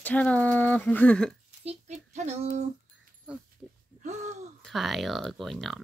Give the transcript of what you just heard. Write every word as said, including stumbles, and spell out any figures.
Tunnel. Secret tunnel. Kyle going on.